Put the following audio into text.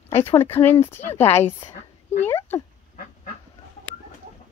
I just want to come in and see you guys. Yeah.